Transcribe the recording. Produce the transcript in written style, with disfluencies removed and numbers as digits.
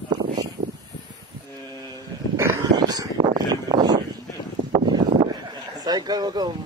Açmışlar. Hepsi gülen sözünde. Sayın Kaymakamım.